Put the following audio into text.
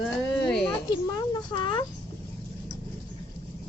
ย น่ากินมากนะคะ